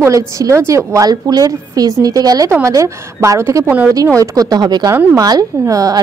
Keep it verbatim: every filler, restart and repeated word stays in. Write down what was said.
বলেছিল যে ওয়ার্লপুলের ফ্রিজ নিতে গেলে তোমাদের বারো থেকে পনেরো দিন ওয়েট করতে হবে, কারণ মাল।